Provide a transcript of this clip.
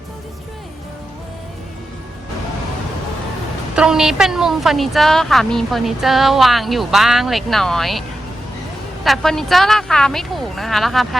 ตรงนี้เป็นมุมเฟอร์นิเจอร์ค่ะ มีเฟอร์นิเจอร์วางอยู่บ้างเล็กน้อย แต่เฟอร์นิเจอร์ราคาไม่ถูกนะคะ ราคาแพ